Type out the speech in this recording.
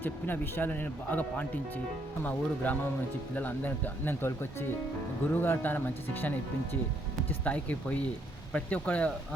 చెప్పిన విషయాలు నేను బాగా పాటించి మా ఊరు గ్రామం నుంచి పిల్లలు అందరిని నేను తోలుకొచ్చి గురువుగారు తాను మంచి శిక్షణ ఇప్పించి మంచి స్థాయికి పోయి ప్రతి ఒక్క.